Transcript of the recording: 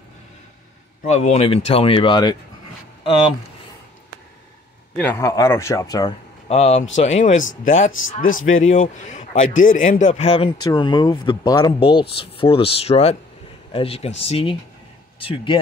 Probably won't even tell me about it. You know how auto shops are. So anyways, that's this video. I did end up having to remove the bottom bolts for the strut, as you can see, to get